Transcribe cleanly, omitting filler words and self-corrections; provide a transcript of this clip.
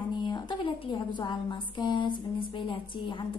يعني طفلات اللي يعجزوا على الماسكات. بالنسبة لاتي عندك.